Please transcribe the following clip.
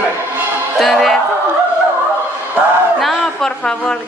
No, por favor.